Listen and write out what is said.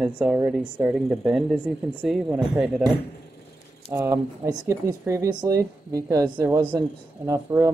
It's already starting to bend, as you can see, when I tighten it up. I skipped these previously because there wasn't enough room.